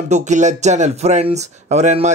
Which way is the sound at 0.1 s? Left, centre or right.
Right.